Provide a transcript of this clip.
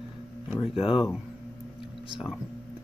There we go. So.